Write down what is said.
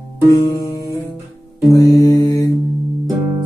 Mi, Re.